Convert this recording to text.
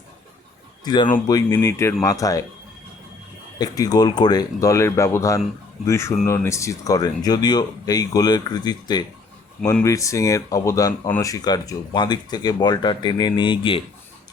93 মিনিটের মাথায় একটি গোল করে দলের ব্যবধান 2-0 নিশ্চিত করেন। যদিও এই গোলের কৃতিত্বে মনবীর সিংয়ের অবদান অনস্বীকার্য। বাঁদিক থেকে বলটা টেনে নিয়ে গিয়ে।